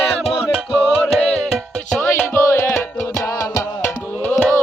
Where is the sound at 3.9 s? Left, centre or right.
Left.